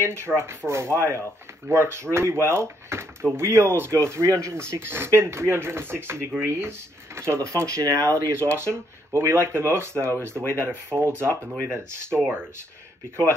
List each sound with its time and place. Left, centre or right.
0.0 s speech: right
7.2 s speech: right